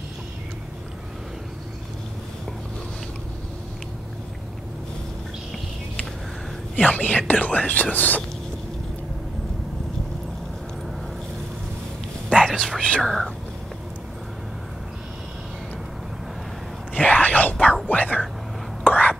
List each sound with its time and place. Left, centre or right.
6.7 s speech: left
12.4 s speech: centre
16.9 s whispering: left
17.8 s speech: left
18.9 s whispering: left